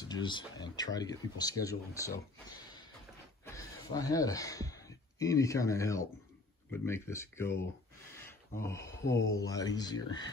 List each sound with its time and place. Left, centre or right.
0.1 s speech: centre
3.4 s speech: centre